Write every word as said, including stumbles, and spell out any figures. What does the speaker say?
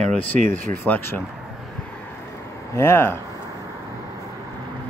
Can't really see this reflection. Yeah.